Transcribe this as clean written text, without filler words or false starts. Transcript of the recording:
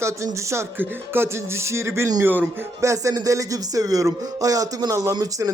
Kaçıncı şarkı, kaçıncı şiiri bilmiyorum. Ben seni deli gibi seviyorum. Hayatımın anlamı 3 sene.